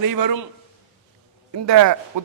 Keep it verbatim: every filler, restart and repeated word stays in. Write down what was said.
அனைவரும் இந்த.